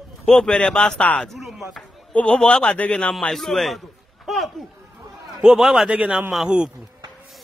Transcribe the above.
Hope ere bastard. Hope ọ gbade gị na mma, I swear. Hope ọ gbade gị na mma, Hope.